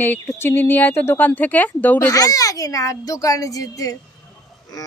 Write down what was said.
একটু চিনি নিয়ে আয় তো দোকান থেকে, দৌড়ে যা। ভাল লাগে না আর দোকানে যেতে।